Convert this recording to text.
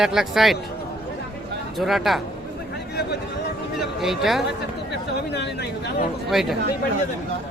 1,60,000 জোড়াটা, এইটা ওইটা।